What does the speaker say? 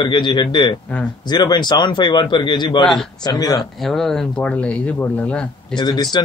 Per kg head, 0.75 watt per kg body. கம்மி தான். எவ்வளோ போடல, இது போடல. இது டிஸ்டன்ஸ்.